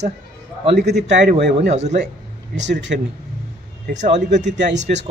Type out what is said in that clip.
अलिकति टाइट भयो भने हजुरलाई यसरी ठेल्ने, ठिक छ। अलिकति त्यहाँ स्पेस।